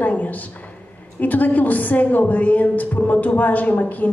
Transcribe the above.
Estranhas. E tudo aquilo segue obediente por uma tubagem maquínica.